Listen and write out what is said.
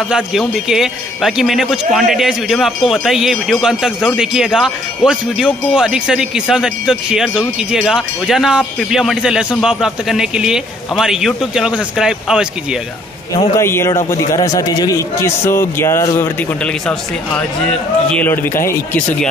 आज गेहूँ बिके हैं। बाकी मैंने कुछ क्वांटिटी इस वीडियो में आपको बताई है, वीडियो को अंत तक जरूर देखिएगा और इस वीडियो को अधिक से अधिक किसान साथियों तक शेयर जरूर कीजिएगा। रोजाना आप पिपलिया मंडी से लहसुन भाव प्राप्त करने के लिए हमारे यूट्यूब चैनल को सब्सक्राइब अवश्य कीजिएगा। गेहूँ का ये लोड आपको दिखा रहा है साथ ही, जो कि 2111 रुपये प्रति क्विंटल के हिसाब से आज ये लोड बिका है 2111।